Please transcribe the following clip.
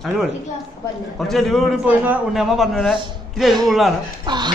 അടിപൊളി. കുറച്ച് എരിവ് കൂടി പോയി ഉണ്ണിയമ്മ പറഞ്ഞ പോലെ ഇത്തിരി എരിവ് കൂടുതലാണ്.